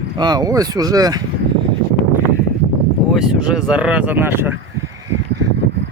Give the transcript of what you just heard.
А, ось уже зараза наша.